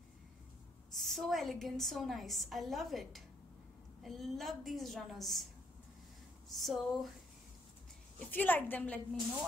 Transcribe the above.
So elegant, so nice. I love it. I love these runners. So if you like them, let me know.